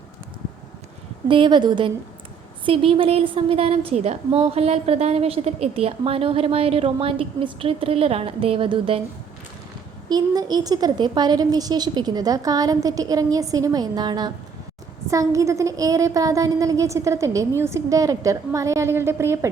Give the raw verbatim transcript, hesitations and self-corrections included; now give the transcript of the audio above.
ദേവദൂതൻ. സിബി മലയിൽ സംവിധാനം ചെയ്ത മോഹൻലാൽ പ്രധാന വേഷത്തിൽ എത്തിയ മനോഹരമായൊരു റൊമാൻറ്റിക് മിസ്റ്ററി ത്രില്ലറാണ് ദേവദൂതൻ. ഇന്ന് ഈ ചിത്രത്തെ പലരും വിശേഷിപ്പിക്കുന്നത് കാലം തെറ്റി ഇറങ്ങിയ സിനിമ എന്നാണ്. സംഗീതത്തിന് ഏറെ പ്രാധാന്യം നൽകിയ ചിത്രത്തിന്റെ മ്യൂസിക് ഡയറക്ടർ മലയാളികളുടെ പ്രിയപ്പെട്ട.